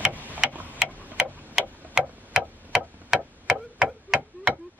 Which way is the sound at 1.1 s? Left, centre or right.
Centre.